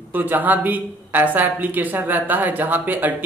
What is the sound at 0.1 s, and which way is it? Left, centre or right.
A woman's voice, right.